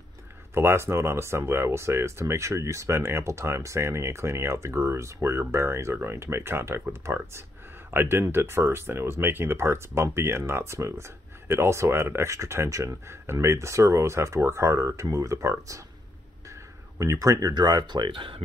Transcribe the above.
The last note on assembly I will say is to make sure you spend ample time sanding and cleaning out the grooves where your bearings are going to make contact with the parts. I didn't at first, and it was making the parts bumpy and not smooth. It also added extra tension and made the servos have to work harder to move the parts. When you print your drive plate,